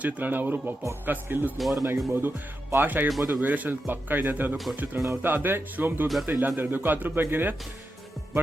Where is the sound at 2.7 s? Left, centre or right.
Right.